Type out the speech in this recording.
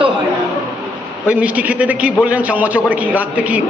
হয় না। ওই মিষ্টি খেতে কি বললেন, চামচ করে কি গাঁথতে কি?